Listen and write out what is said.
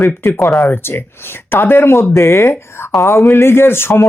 জরিপটি করা হয়েছে। তাদের মধ্যে আওয়ামী লীগের।